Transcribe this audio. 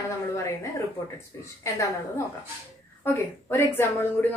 നമ്മൾ പറയുന്നത് reported speech. എന്താണെന്നുള്ളത് നോക്കാം. ഓക്കെ, ഒരു എക്സാമ്പിളും കൂടി.